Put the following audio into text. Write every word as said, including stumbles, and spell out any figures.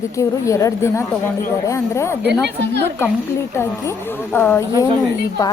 ಅದಕ್ಕೆ ಇವರು ಎರಡು ದಿನ ತೊಗೊಂಡಿದ್ದಾರೆ. ಅಂದರೆ ಅದನ್ನು ಫುಲ್ಲು ಕಂಪ್ಲೀಟಾಗಿ ಏನು ಈ.